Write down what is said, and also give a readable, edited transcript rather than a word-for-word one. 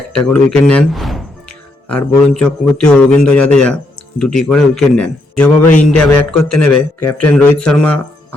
একটা করে উইকেট নেন, আর বরুণ চক্রবর্তী ও রবীন্দ্র জাদেজা দুটি করে উইকেট নেন। জবাবে ইন্ডিয়া ব্যাট করতে নেবে ক্যাপ্টেন রোহিত শর্মা।